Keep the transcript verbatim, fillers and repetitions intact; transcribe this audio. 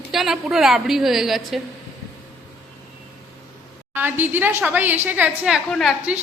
দুধটা না পুরো রাবড়ি হয়ে গেছে। আর দিদিরা সবাই এসে গেছে, এখন রাত্রি।